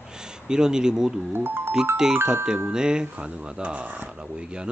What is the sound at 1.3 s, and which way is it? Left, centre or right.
Speech, right.